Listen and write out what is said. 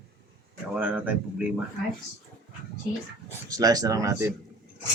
Kaya wala na tayong problema. Arch. Cheese. Slice na lang natin.